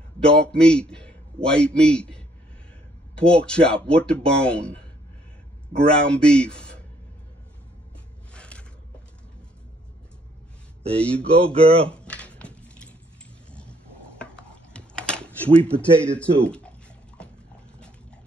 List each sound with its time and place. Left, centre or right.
0.2 s a man's voice: centre
5.9 s speech: centre
8.3 s a sound: centre
11.0 s speech: centre
11.5 s speech: right
11.9 s a sound: centre
16.0 s speech: centre